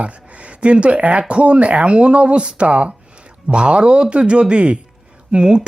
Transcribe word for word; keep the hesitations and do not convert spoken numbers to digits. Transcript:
কিন্তু এখন এমন অবস্থা, ভারত যদি মুঠ।